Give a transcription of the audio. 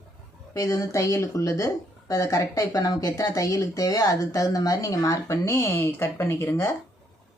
இப்போ இது வந்து தையலுக்குள்ளது. இப்போ அதை கரெக்டாக இப்போ நமக்கு எத்தனை தையலுக்கு தேவையோ அதுக்கு தகுந்த மாதிரி நீங்கள் மார்க் பண்ணி கட் பண்ணிக்கிறங்க.